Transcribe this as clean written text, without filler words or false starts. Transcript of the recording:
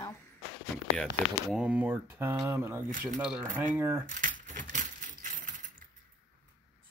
Yeah, dip it one more time and I'll get you another hanger.